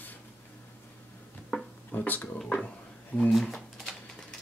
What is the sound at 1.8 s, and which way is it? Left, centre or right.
Speech, left.